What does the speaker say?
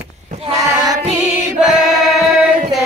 Happy birthday.